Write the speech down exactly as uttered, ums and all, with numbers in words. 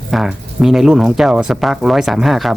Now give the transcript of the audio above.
อ่ามีในรุ่นของเจ้า Spark ร้อยสามสิบห้าครับ